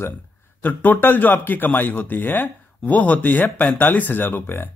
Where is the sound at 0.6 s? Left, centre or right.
Left.